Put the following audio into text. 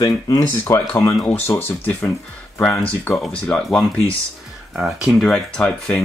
And this is quite common, all sorts of different brands. You've got obviously like One Piece, Kinder Egg type thing.